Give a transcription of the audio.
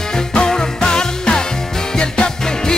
On a Friday night, you left me.